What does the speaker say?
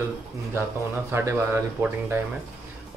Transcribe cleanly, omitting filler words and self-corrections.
जाता हूँ ना, 12:30 रिपोर्टिंग टाइम है।